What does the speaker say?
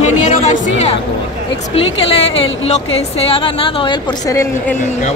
Ingeniero García, explíquele lo que se ha ganado él por ser el.